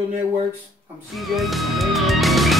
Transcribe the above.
Networks. I'm CJ, my main man.